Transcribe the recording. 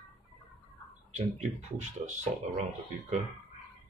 Gently push the salt around the beaker.